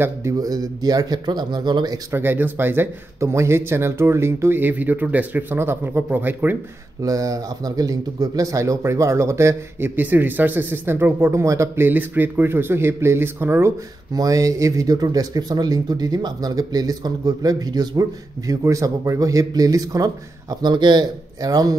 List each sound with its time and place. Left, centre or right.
0.0 s speech: right
0.4 s a man's voice: right
2.1 s a man's voice: right
3.2 s a man's voice: right
7.0 s speech: right
11.4 s a man's voice: right
14.1 s speech: right
18.5 s speech: right